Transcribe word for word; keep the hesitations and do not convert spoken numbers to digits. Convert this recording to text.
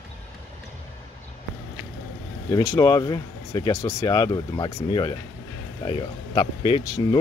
Dia vinte e nove, você que é associado do Maxime, olha. Tá aí, ó. Tapete no